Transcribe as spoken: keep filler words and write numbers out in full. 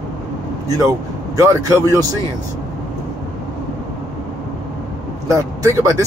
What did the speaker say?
You know, God will cover your sins. Now, think about this.